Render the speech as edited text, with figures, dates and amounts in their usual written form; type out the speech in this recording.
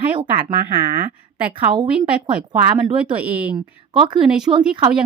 ให้โอกาสมาหา แต่เขาวิ่งไปไขว่คว้ามันด้วยตัวเอง ก็คือในช่วงที่เขายัง